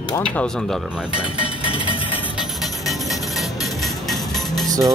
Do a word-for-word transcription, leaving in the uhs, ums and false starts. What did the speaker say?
one thousand dollars, my friend. So.